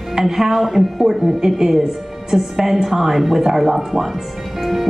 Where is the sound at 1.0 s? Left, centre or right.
Centre.